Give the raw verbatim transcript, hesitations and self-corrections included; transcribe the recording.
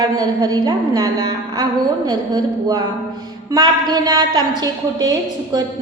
नरहरीला म्हणाला, "आहो नरहर बुवा, माप घेण्यात आमचे खोटे चुकत.